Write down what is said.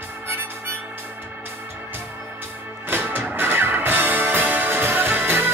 (no speech)